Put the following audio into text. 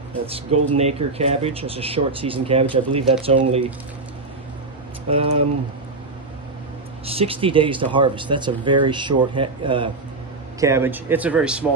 That's Goldenacre cabbage. That's a short season cabbage. I believe that's only 60 days to harvest. That's a very short cabbage. It's a very small